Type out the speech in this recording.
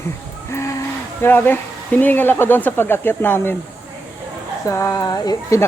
Grabe, hiningal ako doon sa pag-akyat namin sa.